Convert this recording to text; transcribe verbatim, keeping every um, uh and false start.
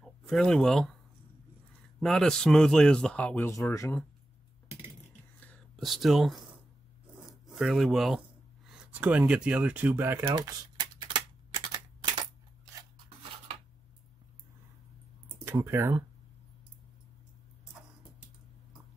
Fairly well. Not as smoothly as the Hot Wheels version, but still fairly well. Let's go ahead and get the other two back out. Compare them.